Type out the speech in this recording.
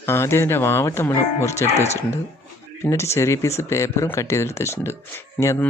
ആദ്യം അതിന്റെ വാവട്ട് നമ്മൾ മുറിച്ചെടുത്ത് വെച്ചിട്ടുണ്ട്. പിന്നെ ഒരു ചെറിയ പീസ് പേപ്പറും കട്ട് ചെയ്തെടുത്ത് വെച്ചിട്ടുണ്ട്. ഇനി അത്.